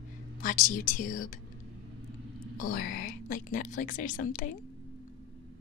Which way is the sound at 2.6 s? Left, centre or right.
Left.